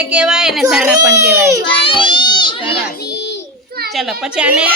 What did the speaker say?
કહેવાય અને ધાણા પણ કહેવાય. ચોળી. સરસ. ચલો, પછી આને?